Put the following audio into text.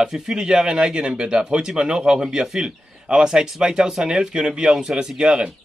Für viele Jahre in eigenen Bedarf. Heute immer noch rauchen wir viel. Aber seit 2011 können wir unsere Zigarren.